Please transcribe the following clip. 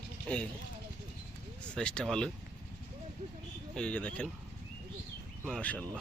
এই সাইজটা ভালো। এই যে দেখেন, মাশাআল্লাহ।